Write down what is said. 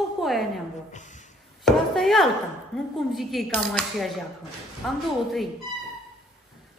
Cu aia neagră. Și asta e alta. Nu cum zic ei că am aceeași geacă. Am două, trei.